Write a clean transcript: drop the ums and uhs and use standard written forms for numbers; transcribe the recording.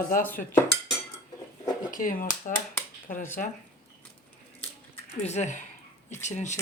Bardağı süt. 2 yumurta kıracağım. İçinin.